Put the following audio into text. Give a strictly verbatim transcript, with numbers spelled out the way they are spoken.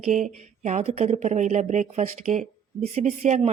ಯಾವುದಕ್ಕಾದ್ರೂ ಪರವಾಗಿಲ್ಲ, ಬ್ರೇಕ್ಫಾಸ್ಟ್ಗೆ ಬಿಸಿ ಬಿಸಿಯಾಗಿ.